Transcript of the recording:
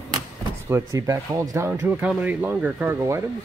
Split seat back folds down to accommodate longer cargo items.